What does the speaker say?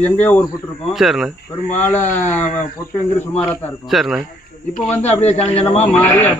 எங்கேயோ ஒரு பொட்டு இருக்கும். சரிண்ணே. பெரும்பாலும் பொட்டுங்கிற சுமாராக தான் இருக்கும். சரிண்ணே. இப்போ வந்து அப்படியே சனஜனமாக மாறி.